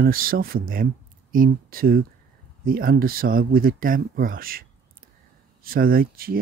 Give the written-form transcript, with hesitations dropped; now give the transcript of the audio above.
Going to soften them into the underside with a damp brush, so they